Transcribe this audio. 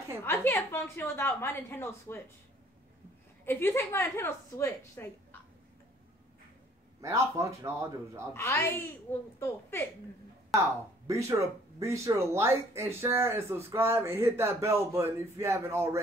I can't function without my Nintendo Switch. If you take my Nintendo Switch, like, Man, I'll function. I'll just I will throw a fit. Now, be sure to like and share and subscribe and hit that bell button if you haven't already.